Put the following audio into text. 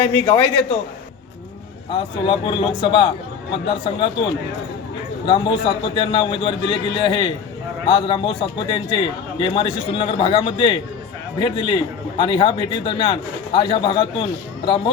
मी गवाही देतो. आज सोलापूर लोकसभा मतदारसंघातून रामभाऊ सातपुते यांना उमेदवारी दिली गेली आहे. आज रामभाऊ सातपुते यांचे MIDC Sunilnagar भागामध्ये भेट दिली आणि ह्या भेटीदरम्यान आज ह्या भागातून रामभाऊ.